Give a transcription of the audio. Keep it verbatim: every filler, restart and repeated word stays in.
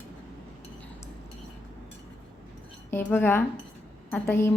हे बघा, आता ही.